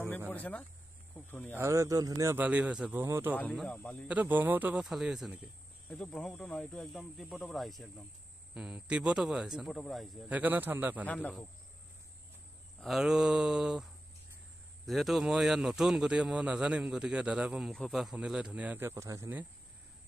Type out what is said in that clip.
পৰিছে না, খুব ধুনীয়া। আৰু একদম ধুনীয়া বালি হৈছে ব্ৰহ্মপুত্ৰ অসম ন? বালি। এইটো ব্ৰহ্মপুত্ৰৰ পৰা ফালি আহিছে নেকি? এইটো ব্ৰহ্মপুত্ৰ নহয়, এইটো একদম তিব্বতৰ পৰা আহিছে একদম। তিব্বতৰ পৰা আহিছে ন? তিব্বতৰ পৰা আহিছে। সেইকাৰণে ঠাণ্ডা পানী। ঠাণ্ডা খুব। আৰু যিহেতু মই ইয়াত নতুন, গতিকে মই নাজানিম, গতিকে দাদাৰ মুখৰ পৰা শুনিলে ধুনীয়াকৈ কথাখিনি।